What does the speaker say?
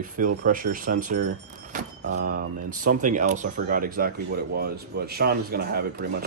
Fuel pressure sensor, and something else. I forgot exactly what it was, but Sean is gonna have it pretty much.